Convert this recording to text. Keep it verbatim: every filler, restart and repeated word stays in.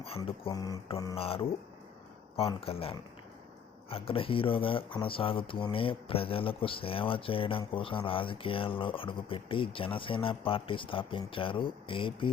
అందుకుంటున్నారు పవన్ కళ్యాణ్. అగ్ర హీరోగా కొనసాగుతూనే ప్రజలకు సేవ చేయడం కోసం రాజకీయాల్లో అడుగుపెట్టి జనసేన పార్టీ స్థాపించారు. ఏపీ.